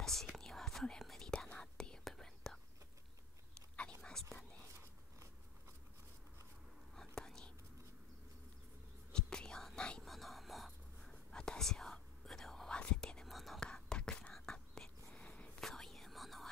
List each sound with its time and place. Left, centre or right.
0.0 s whispering: centre
3.7 s whispering: centre
7.0 s whispering: centre
9.1 s whispering: centre
10.0 s whispering: centre